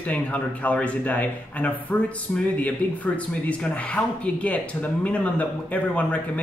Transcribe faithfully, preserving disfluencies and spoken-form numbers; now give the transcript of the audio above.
fifteen hundred calories a day, and a fruit smoothie, a big fruit smoothie, is gonna help you get to the minimum that everyone recommends.